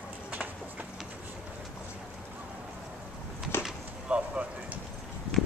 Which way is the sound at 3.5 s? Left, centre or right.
Left.